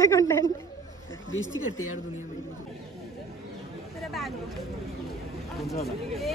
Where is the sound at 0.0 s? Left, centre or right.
Centre.